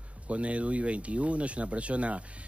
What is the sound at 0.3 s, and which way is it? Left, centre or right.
A man's voice, right.